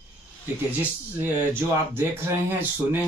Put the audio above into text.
देखिए, जो आप देख रहे हैं, सुने।